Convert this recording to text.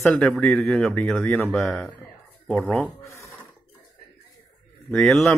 Result எப்படி இருக்குங்க அப்படிங்கிறதையும் நம்ம போடுறோம். இது எல்லாமே.